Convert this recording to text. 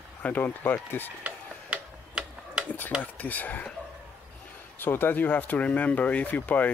I don't like this. It's like this. So that you have to remember if you buy.